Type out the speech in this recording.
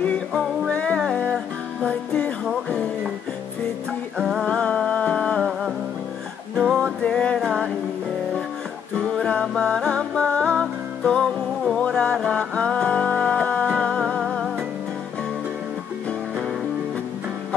ʻoe mai te hōʻē fetiʻa. Nō te raʻi e tūramarama tōʻu oraraʻa.